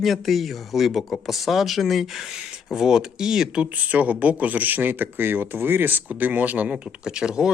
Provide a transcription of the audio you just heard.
Піднятий, глибоко посаджений. Вот. І тут з цього боку зручний такий от виріз, куди можна, ну, тут кочергою.